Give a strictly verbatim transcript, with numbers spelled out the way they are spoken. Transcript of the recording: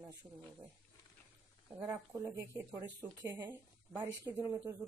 शुरू हो गए। अगर आपको लगे कि थोड़े सूखे हैं, बारिश के दिनों में तो।